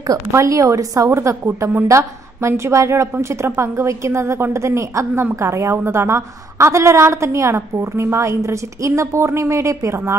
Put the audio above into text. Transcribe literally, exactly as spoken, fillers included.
വലിയ ഒരു സൗഹൃദ കൂട്ടമുണ്ട്. മഞ്ജു വാര്യരോടൊപ്പം ചിത്രം പങ്കുവയ്ക്കുന്നത് കൊണ്ട് തന്നെ അത് നമുക്കറിയാവുന്നതാണ്. അതിലൊരാൾ തന്നെയാണ് പൂർണിമ ഇന്ദ്രജിത്ത്. ഇന്ന് പൂർണിമയുടെ പിറന്നാൾ.